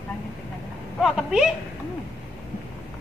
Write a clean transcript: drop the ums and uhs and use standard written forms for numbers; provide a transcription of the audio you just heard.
Oh, tebih.